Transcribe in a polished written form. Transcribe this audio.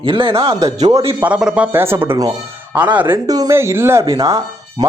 இல்லைன்னா அந்த ஜோடி பரபரப்பாக பேசப்பட்டிருக்கணும். ஆனால் ரெண்டுமே இல்லை அப்படின்னா.